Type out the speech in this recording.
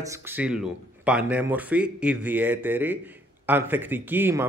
Ξύλου. Πανέμορφη, ιδιαίτερη, ανθεκτική η.